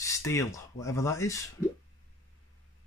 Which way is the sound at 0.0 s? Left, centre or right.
Centre.